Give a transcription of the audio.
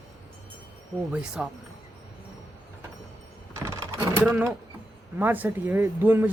हो भाई साहब. मित्रांनो, माझ्यासाठी हे दोन म्हणजे.